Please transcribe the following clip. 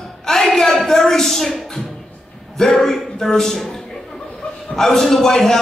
I got very sick. Very, very sick. I was in the White House.